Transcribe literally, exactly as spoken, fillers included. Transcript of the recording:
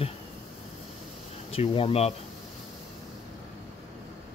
To warm up.